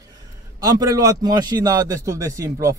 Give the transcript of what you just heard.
Am preluat mașina destul de simplu, a